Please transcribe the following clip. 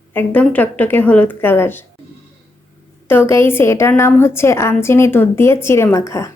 একদম টকটকে হলুদ কালার। তো গাইস, এটার নাম হচ্ছে আমচিনি দুধ দিয়ে চিড়ে মাখা।